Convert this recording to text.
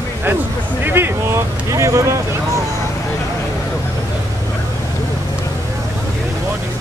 Kiwi! Kiwi rüber.